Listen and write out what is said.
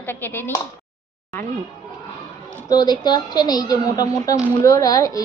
কেটে নিই। তো দেখতে পাচ্ছেন এই যে মোটা মোটা মূলোর আর এই।